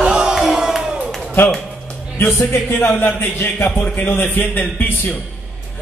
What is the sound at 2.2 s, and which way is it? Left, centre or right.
A man's voice, left.